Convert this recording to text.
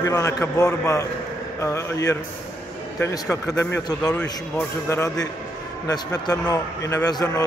Bila neka borba, jer Teniska akademija Todorović može da radi nesmetano i nevezano.